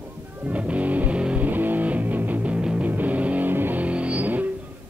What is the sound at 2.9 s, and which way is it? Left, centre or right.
Music, right.